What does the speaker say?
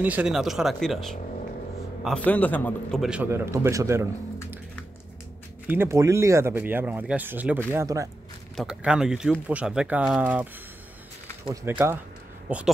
Είσαι δυνατός χαρακτήρας. Αυτό είναι το θέμα των περισσότερων. Είναι πολύ λίγα τα παιδιά, πραγματικά σας λέω παιδιά, τώρα το κάνω YouTube πόσα, 10, όχι 10, 8.